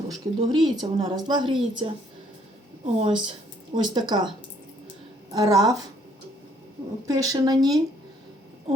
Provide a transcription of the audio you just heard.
Трошки догріється, вона раз-два гріється. Ось така РАФ пише на ній.